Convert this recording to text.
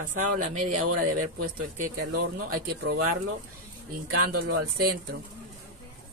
Pasado la media hora de haber puesto el queque al horno, hay que probarlo hincándolo al centro.